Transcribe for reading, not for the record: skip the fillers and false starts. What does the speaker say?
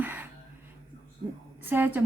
Saya.